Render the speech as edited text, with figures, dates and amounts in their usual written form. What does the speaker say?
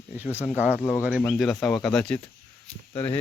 इसवी सन काळातलं वगैरे मंदिर असावं कदाचित. तर हे.